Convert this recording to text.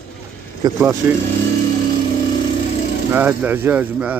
كتلاشي مع هاد العجاج مع.